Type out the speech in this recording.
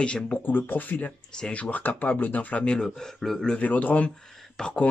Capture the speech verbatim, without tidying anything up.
J'aime beaucoup le profil, hein. C'est un joueur capable d'enflammer le, le, le Vélodrome. Par contre,